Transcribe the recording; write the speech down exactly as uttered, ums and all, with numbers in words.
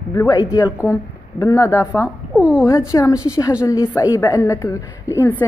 بالوعي ديالكم، بالنظافة. وهذا الشيء راه ماشي شي حاجة اللي صعيبة انك الإنسان.